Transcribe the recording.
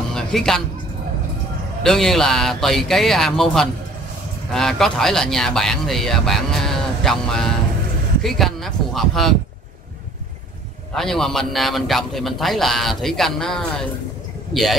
Khí canh. Đương nhiên là tùy cái mô hình, có thể là nhà bạn thì bạn trồng khí canh nó phù hợp hơn đó, nhưng mà mình trồng thì mình thấy là thủy canh nó dễ.